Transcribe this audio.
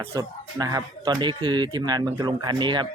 สดนะครับ ตอนนี้คือทีมงานเมืองตะลุงคันนี้ครับ